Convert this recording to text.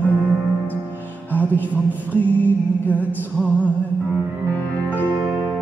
Hab ich vom Frieden geträumt.